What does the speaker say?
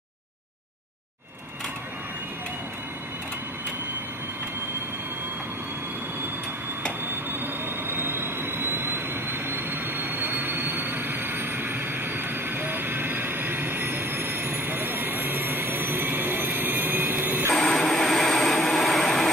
(no speech)